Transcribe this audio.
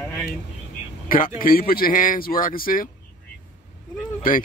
Can you put your hands where I can see them? Thank